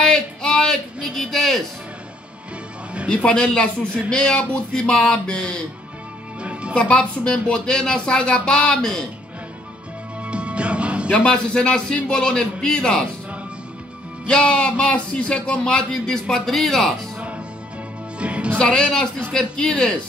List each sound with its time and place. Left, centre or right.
0.0 s a sound: centre
1.0 s speech: centre
3.3 s speech: left
6.4 s music: right
6.7 s a woman's voice: left
7.0 s speech: left
10.2 s music: right
11.2 s speech: left
14.2 s speech: left; by 16.9 s centre
18.2 s speech: right
18.6 s speech: left